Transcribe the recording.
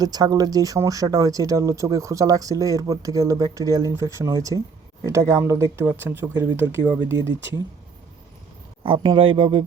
ছাগলের যেই সমস্যাটা হয়েছে এটা হলো চোখে খোঁচা লাগছিল, এরপর থেকে হলো ব্যাকটেরিয়াল ইনফেকশন হয়েছে। এটাকে আমরা দেখতে পাচ্ছেন চোখের ভিতর কিভাবে দিয়ে দিচ্ছি। আপনারা এইভাবে।